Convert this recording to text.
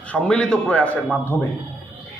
সম্মিলিত প্রয়াসের মাধ্যমে।